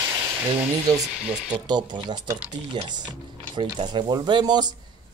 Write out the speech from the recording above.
Reunidos los totopos, las tortillas fritas. Revolvemos.